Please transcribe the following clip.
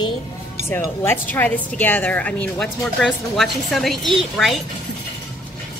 So let's try this together. I mean, what's more gross than watching somebody eat, right?